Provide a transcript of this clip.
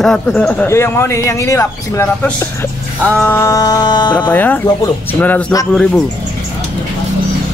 Yo yang mau nih, yang ini lah 900 Berapa ya? 20. 920.000.